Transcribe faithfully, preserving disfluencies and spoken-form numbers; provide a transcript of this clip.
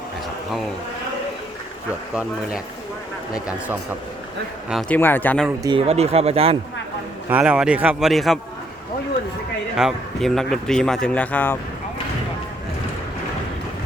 นะครับเฮา จวดก้อนมือแรก ในการซ้อมครับ อ้าวทีมงานอาจารย์นักดนตรีสวัสดีครับอาจารย์ มาแล้วสวัสดีครับสวัสดีครับ ครับ ทีมนักดนตรีมาถึงแล้วครับ